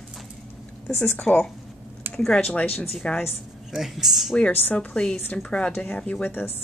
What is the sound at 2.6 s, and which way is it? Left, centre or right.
Speech, left.